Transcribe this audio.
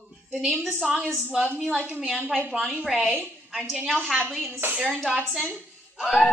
The name of the song is Love Me Like a Man by Bonnie Raitt. I'm Danielle Hadley, and this is Erin Dotson.